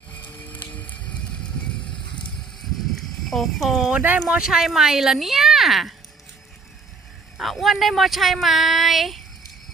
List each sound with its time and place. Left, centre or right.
0.3 s vehicle: left
2.9 s a sound: centre
3.9 s speech: right
4.3 s speech: centre
7.3 s speech: centre